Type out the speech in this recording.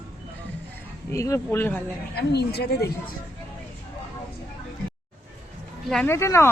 এগুলো পরলে ভালো লাগে। আমি মিন্ত্রাতে দেখেছি। প্ল্যানেটে।